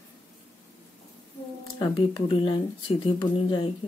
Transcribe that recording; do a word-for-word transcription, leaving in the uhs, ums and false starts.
अभी पूरी लाइन सीधी बुनी जाएगी।